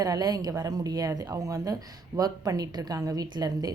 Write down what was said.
இங்கே வர முடியாது. அவங்க வந்து ஒர்க் பண்ணிகிட்ருக்காங்க வீட்டிலேருந்தே.